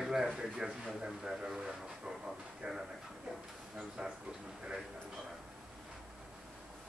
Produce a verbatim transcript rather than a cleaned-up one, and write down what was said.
Lehet egyezni az emberrel olyanokról, amik kellenek neki. Nem zárkózni kell egyáltalán.